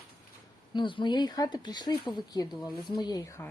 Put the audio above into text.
Ну, з моєї хати прийшли і повикидували, з моєї хати.